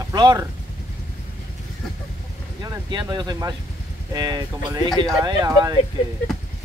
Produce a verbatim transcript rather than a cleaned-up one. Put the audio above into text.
Flor. Yo no entiendo, yo soy macho. Eh, como le dije yo a ella, va, de que.